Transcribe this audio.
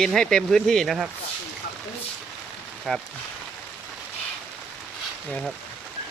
กินให้เต็มพื้นที่นะครับ ครับ เนี่ยครับ